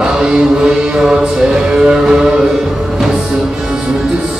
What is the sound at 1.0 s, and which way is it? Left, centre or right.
Music, centre.